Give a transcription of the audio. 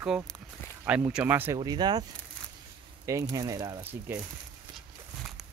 Hay mucho más seguridad en general, así que.